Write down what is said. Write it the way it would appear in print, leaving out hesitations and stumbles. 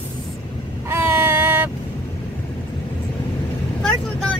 Up. First, we're going.